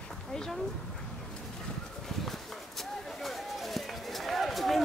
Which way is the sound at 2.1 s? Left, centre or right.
Centre.